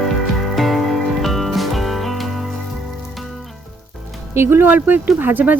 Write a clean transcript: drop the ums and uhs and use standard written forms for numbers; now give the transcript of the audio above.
এগুলো অল্প একটু ভাজা ভাজা।